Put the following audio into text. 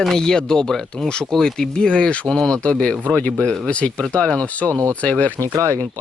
Не є добре, тому що коли ти бігаєш, воно на тобі вроді би висить приталено, все, але оцей верхній край він.